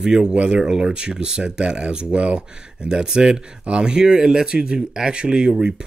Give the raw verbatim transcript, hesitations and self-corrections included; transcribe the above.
Severe weather alerts, you can set that as well, and that's it. Um, here it lets you to actually report.